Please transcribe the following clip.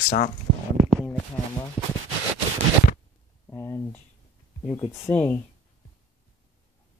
Stop. Let me clean the camera. And you could see.